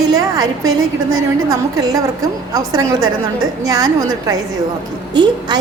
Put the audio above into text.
അരിപ്പയിലേക്ക് ഇടുന്നതിന് വേണ്ടി നമുക്കെല്ലാവർക്കും അവസരങ്ങൾ തരുന്നുണ്ട്. ഞാനും ഒന്ന് ട്രൈ ചെയ്ത് നോക്കി. ഈ